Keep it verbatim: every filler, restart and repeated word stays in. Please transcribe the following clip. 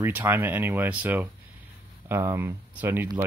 Retime it anyway, so um, so I need like.